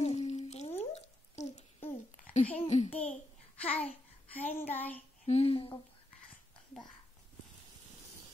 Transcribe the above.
Hi.